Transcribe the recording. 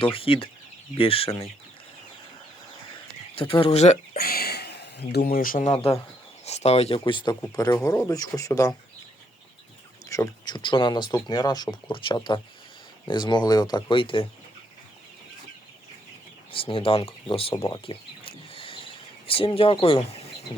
Дохід бешеный. Тепер уже думаю, що треба ставити якусь таку перегородочку сюди, щоб чуть-чуть на наступний раз, щоб курчата не змогли отак вийти сніданком до собаки. Всім дякую.